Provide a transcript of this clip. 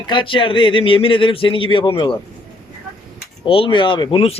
Kaç yerde yedim, yemin ederim senin gibi yapamıyorlar. Olmuyor abi. Bunu.